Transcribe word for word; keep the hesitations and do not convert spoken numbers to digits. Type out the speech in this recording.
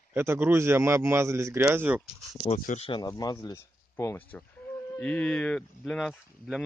Это Грузия, мы обмазались грязью, вот совершенно обмазались полностью. И для нас, для